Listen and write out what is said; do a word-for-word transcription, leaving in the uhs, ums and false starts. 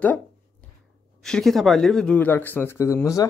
Şirket haberleri ve duyurular kısmına tıkladığımızda.